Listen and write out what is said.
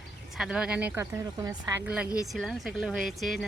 ছাদ বাগানে কত রকমের শাক লাগিয়েছিলাম, সেগুলো হয়েছে।